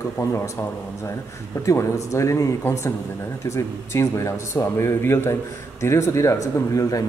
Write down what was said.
15 hers power भन्छ, होइन? तर त्यो भनेको चाहिँ जहिले नि कन्सटेन्ट हुँदैन, होइन? त्यो चाहिँ चेन्ज भइरहन्छ। सो हाम्रो यो रियल टाइम, धेरै जसो डेटाहरू चाहिँ एकदम रियल टाइम।